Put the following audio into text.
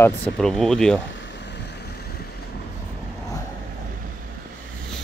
Sad se probudio.